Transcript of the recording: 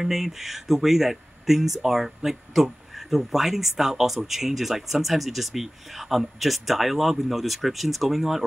Name, the way that things are, like the writing style also changes. Like sometimes it just be just dialogue with no descriptions going on, or